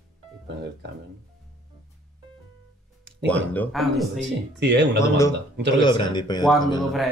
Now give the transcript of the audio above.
Il panino del camion? Quando? Ah, mi stai... Sì, è una domanda. Quando lo prendi il panino del Quando lo camion?